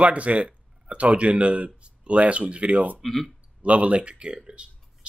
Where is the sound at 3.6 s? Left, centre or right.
Right.